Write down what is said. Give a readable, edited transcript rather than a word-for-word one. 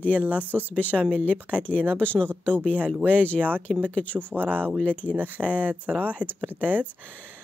ديال la sauce béchamel اللي بقات لينا باش نغطيو بها الواجهة. كما كتشوفوا راه ولات لينا خاثره حيت بردات.